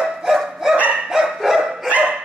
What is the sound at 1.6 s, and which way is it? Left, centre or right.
Dog, right.